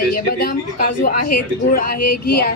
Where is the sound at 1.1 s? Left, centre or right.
Left.